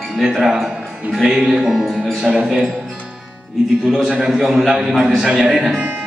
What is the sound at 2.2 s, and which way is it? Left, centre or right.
Speech, centre.